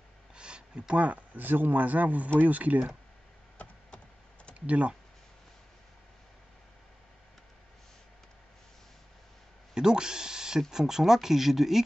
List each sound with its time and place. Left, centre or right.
0.4 s a sound: right
1.0 s speech: right
4.6 s speech: right
9.8 s speech: centre